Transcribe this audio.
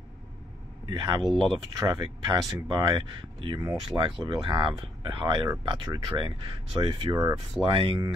You have a lot of traffic passing by, you most likely will have a higher battery drain. So if you're flying